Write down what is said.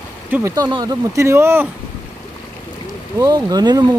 Chú phải tao nó một tí liu. Ô, người này nó.